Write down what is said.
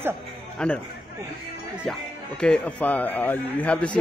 Andera. Yeah. Okay. If you have to see.